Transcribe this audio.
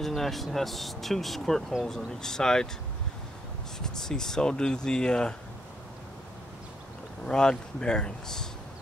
Engine actually has two squirt holes on each side. As you can see, so do the rod bearings.